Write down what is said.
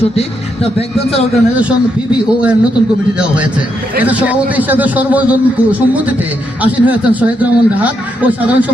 সঠিক the backbencher organisation BBO এর নতুন কমিটি দেওয়া হয়েছে। এটা সভাপতি হিসেবে সর্বজন সম্মতিতে আসীন হয়েছেন শহীদ রহমান রাহাত ও সাধারণ।